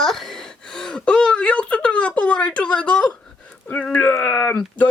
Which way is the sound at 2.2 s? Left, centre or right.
Centre.